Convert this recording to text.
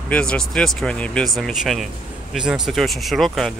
Без растрескиваний, без замечаний. Резина, кстати, очень широкая.